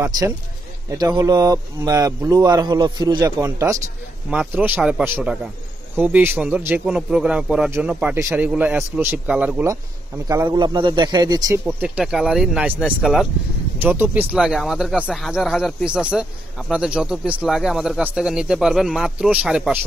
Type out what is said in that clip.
পাচ্ছেন। এটা হলো ব্লু আর হলো ফিরুজা কন্ট্রাস্ট, মাত্র 550 টাকা। খুবই সুন্দর, যে কোনো প্রোগ্রামে পরার জন্য পার্টি শাড়িগুলো, এক্সক্লুসিভ কালারগুলো। আমি কালারগুলো আপনাদের দেখাই দিচ্ছি, প্রত্যেকটা কালারই nice nice colour. যত পিস লাগে আমাদের কাছে হাজার হাজার পিস আছে, আপনাদের যত পিস লাগে আমাদের কাছ থেকে নিতে পারবেন মাত্র 550।